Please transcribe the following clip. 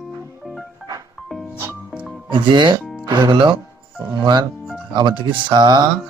এই যে কোথায় গেল উমার, আবার দেখি সা।